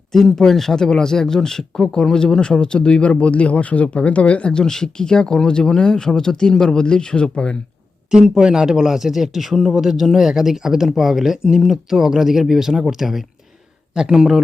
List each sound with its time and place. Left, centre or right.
0.1 s speech: centre; by 4.6 s left
4.6 s speech: centre
8.1 s speech: centre
13.9 s speech: centre